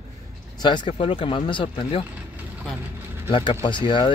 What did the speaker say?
¿Sabes qué fue lo que más me sorprendió? ¿Cuál? La capacidad.